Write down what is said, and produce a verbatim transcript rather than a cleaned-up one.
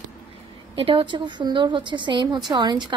এটা হচ্ছে খুব সুন্দর হচ্ছে সেম হচ্ছে অরেঞ্জ।